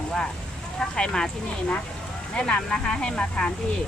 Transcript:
ว่าถ้าใครมาที่นี่นะ แนะนำนะคะให้มาทานที่